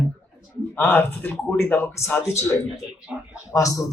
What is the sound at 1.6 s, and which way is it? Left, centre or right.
A man's voice, left.